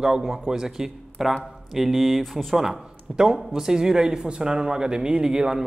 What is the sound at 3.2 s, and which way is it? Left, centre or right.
Speech, centre.